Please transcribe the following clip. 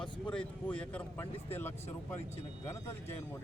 పసుపు రైతుకు ఎకరం పండిస్తే 1,00,000 రూపాయలు ఇచ్చిన ఘనత జగన్మోహన్.